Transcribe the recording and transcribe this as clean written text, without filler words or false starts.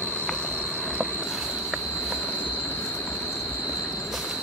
(no speech)